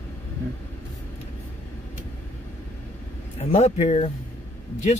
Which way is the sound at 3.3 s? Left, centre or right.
Left.